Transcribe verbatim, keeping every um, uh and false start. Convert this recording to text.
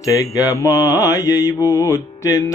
செகமாயை ஊற்றென்.